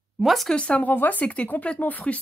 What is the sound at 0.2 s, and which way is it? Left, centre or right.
Speech, centre.